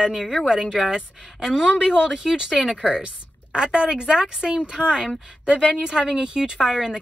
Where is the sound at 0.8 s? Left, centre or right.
Centre.